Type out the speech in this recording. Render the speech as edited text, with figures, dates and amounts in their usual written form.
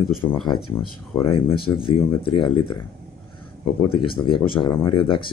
Το στομαχάκι μας χωράει μέσα 2 με 3 λίτρα. Οπότε και στα 200 γραμμάρια εντάξει.